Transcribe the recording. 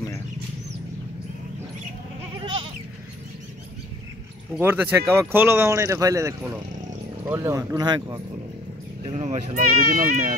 میں۔ غور تے چیک کرو، کھولو وے ہݨ تے پہلے تے کھولو۔ کھولو۔ ہاں، ݙونہاں کوں کھولو۔ ݙیکھو نا ماشاءاللہ اوریجنل مینہہ۔